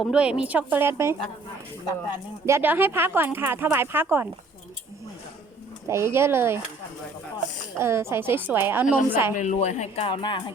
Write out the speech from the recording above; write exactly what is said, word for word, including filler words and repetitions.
มด้วยมีช็อกโกแลตไหม เดี๋ยวเดี๋ยวให้พระก่อนค่ะ ถวายพระก่อน ใส่เยอะๆเลย เออใส่สวยๆ เอานมใส่ รวยๆให้ก้าวหน้าให้